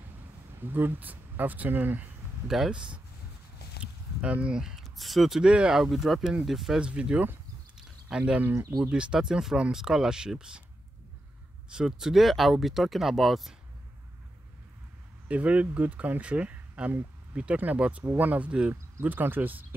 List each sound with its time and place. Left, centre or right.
0.7 s speech: right
2.4 s speech: centre
3.8 s a sound: right
4.7 s speech: centre
5.5 s speech: centre
5.8 s speech: centre
6.8 s speech: centre
8.5 s speech: right
8.8 s speech: centre
11.7 s speech: centre
15.2 s speech: right
19.0 s speech: right